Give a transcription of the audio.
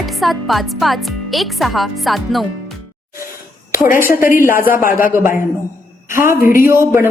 87551679. थोड्याशा तरी लाजा बाळगा ग बायांनो. हा व्हिडिओ.